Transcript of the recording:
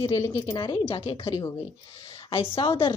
Railing के किनारे जाके खड़ी हो गई। I saw the